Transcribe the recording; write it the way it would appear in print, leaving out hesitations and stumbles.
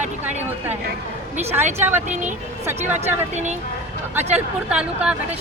ठिकाणी होत आहे. मी शाळेच्या वतीने, सचिवाच्या वतीने, अचलपूर तालुका गट.